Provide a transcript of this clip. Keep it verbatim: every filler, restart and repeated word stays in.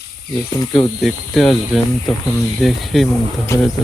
যখন কেউ দেখতে আসবেন তখন দেখেই মুগ্ধ হয়ে যাবে।